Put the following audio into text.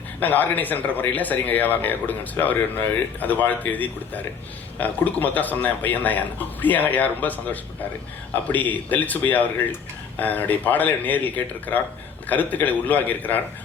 நாங்கள் ஆர்கனைசர்ன்ற முறையில் சரிங்க ஐயா வாங்க ஐயா கொடுங்கன்னு சொல்லி அவர் அது வாழ்த்து எழுதி கொடுத்தாரு. கொடுக்கும்போது தான் சொன்னேன், பையன் தான் ஏன் அப்படியாங்க ஐயா, ரொம்ப சந்தோஷப்பட்டார். அப்படி தலித் சுப்பையா அவர்கள் பாடலை நேரில் கேட்டிருக்கிறார், கருத்துக்களை உள்வாங்கியிருக்கிறார்.